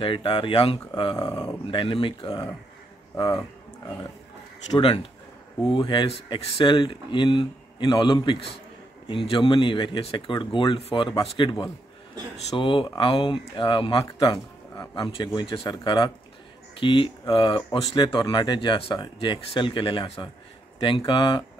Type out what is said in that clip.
That our young dynamic student who has excelled in Olympics in Germany, where he has secured gold for basketball. So हांव मागता आमचे गोंयच्या सरकाराक की असले तरणाटे जे आसा, जे एक्सेल केलेले आसा, तांकां.